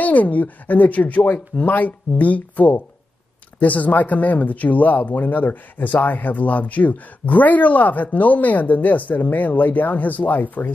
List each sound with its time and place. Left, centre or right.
0.0 s speech: left